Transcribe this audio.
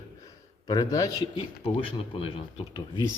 Передачі і повишена, понижена. Тобто 8.